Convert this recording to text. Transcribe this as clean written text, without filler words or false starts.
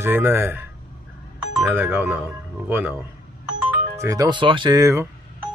Aí não é legal não. Não vou não. Vocês dão sorte aí, viu?